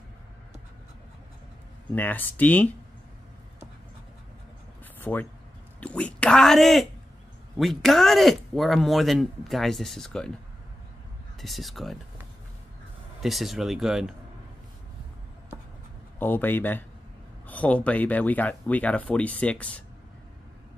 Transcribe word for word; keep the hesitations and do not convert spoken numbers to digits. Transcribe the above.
Nasty. Four. We got it! We got it! We're a more than... Guys, this is good. This is good. This is really good. Oh, baby. Oh, baby. We got, we got a forty-six.